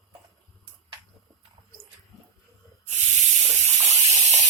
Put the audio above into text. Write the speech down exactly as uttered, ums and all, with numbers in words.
(no speech)